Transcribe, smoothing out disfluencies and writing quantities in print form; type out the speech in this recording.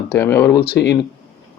আমি আবার বলছি, ইন।